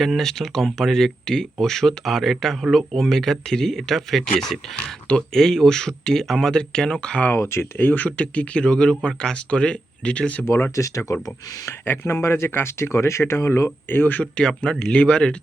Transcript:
International কোম্পানির একটি ওষুধ, আর এটা হলো ওমেগা-3, এটা ফ্যাটি অ্যাসিড। তো এই ওষুধটি আমাদের কেন খাওয়া উচিত, এই ওষুধটি কী কী রোগের উপর কাজ করে ডিটেলসে বলার চেষ্টা করব। এক নম্বরে যে কাজটি করে সেটা হলো এই ওষুধটি আপনার লিভারের